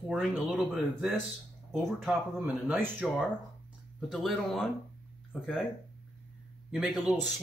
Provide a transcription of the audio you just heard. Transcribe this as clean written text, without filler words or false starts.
Pouring a little bit of this over top of them in a nice jar. Put the lid on, okay? You make a little